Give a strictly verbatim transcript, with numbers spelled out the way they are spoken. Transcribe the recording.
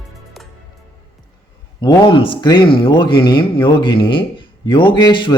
Om scream யோகினீம் Yogini Yogeswari.